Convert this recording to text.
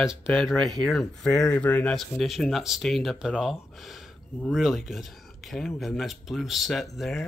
Bed right here in very, very nice condition, not stained up at all. Really good. Okay, we got a nice blue set there.